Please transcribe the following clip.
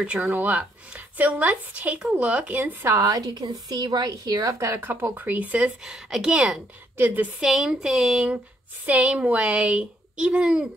Journal up. So let's take a look inside. You can see right here, I've got a couple creases. Again, did the same thing, same way, even